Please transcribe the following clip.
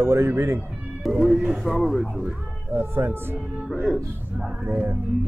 What are you reading? Where are you from originally? France. France. Yeah.